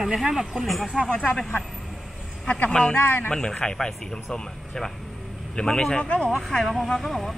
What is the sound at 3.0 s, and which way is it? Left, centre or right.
Speech, left.